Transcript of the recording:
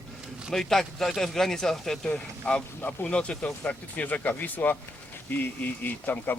No i tak, to jest granica, a na północy to praktycznie rzeka Wisła i tam.